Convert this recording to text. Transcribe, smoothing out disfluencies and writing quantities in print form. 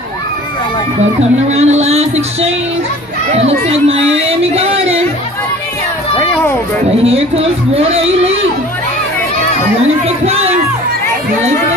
But coming around the last exchange, it looks like Miami Garden. Bring it home, baby. But here comes Florida Elite. Running for Christ. Lakeland.